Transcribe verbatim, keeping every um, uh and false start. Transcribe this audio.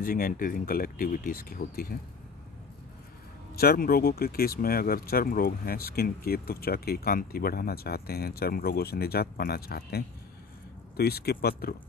Anti wrinkle activities की होती है। चर्म रोगों के केस में अगर चर्म रोग हैं, स्किन के त्वचा की कांति बढ़ाना चाहते हैं, चर्म रोगों से निजात पाना चाहते हैं, तो इसके पत्र।